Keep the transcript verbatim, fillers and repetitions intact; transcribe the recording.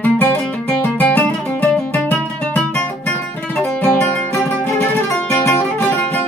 (no speech)